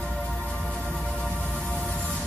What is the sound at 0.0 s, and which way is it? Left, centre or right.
Music, left.